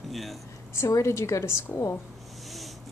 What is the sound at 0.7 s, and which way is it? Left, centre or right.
A woman's voice, left.